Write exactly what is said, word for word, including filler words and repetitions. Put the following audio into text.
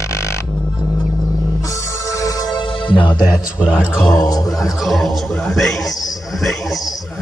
Now that's what I call, what I call bass, bass.